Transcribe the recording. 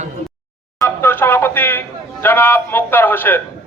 সভাপতি জনাব মুক্তার হোসেন।